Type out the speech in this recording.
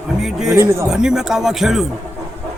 आणि जे गनिमी कावा खेळून.